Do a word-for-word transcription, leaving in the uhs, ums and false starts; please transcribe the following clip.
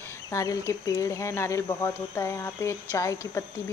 नारियल के पेड़ हैं, नारियल बहुत होता है यहाँ पे। चाय की पत्ती भी।